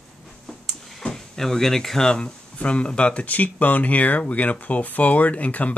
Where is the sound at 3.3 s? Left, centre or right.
Left.